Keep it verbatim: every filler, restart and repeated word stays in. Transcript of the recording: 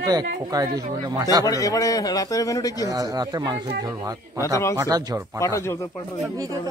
খোকা ইলিশ বলে মাছ। এবারে এবারে রাতের মেনুটা কি হচ্ছে? রাতে মাংসের ঝোল ভাত, পাঁঠার ঝোল। পাঁঠার ঝোল তো পাঁঠার।